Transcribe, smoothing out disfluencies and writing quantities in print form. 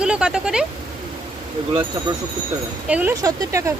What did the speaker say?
এগুলো কত করে? এগুলো হচ্ছে আপনার 70 টাকা। এগুলো 70 টাকা।